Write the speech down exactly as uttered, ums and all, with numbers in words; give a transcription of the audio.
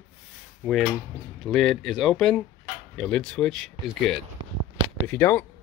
When the lid is open, your lid switch is good. But if you don't,